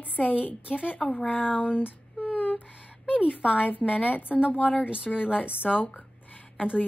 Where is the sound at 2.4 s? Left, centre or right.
Left.